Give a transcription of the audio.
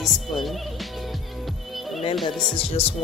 Teaspoon. Remember, this is just